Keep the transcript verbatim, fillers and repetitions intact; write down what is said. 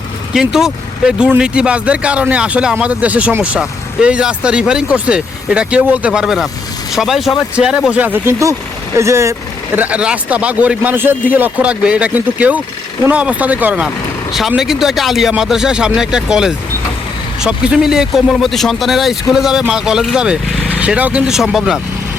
কিন্তু এই দুর্নীতিবাজদের কারণে আসলে আমাদের দেশের সমস্যা। এই রাস্তা রিপেয়ারিং করছে, এটা কেউ বলতে পারবে না। সবাই সবার চেয়ারে বসে আছে, কিন্তু এই যে রা- রাস্তা বা গরিব মানুষের দিকে লক্ষ্য রাখবে, এটা কিন্তু কেউ কোনো অবস্থাতে করে না। সামনে কিন্তু একটা আলিয়া মাদ্রাসা, সামনে একটা কলেজ, সব কিছু মিলিয়ে কোমলমতি সন্তানেরা স্কুলে যাবে, মা কলেজে যাবে, সেটাও কিন্তু সম্ভব না।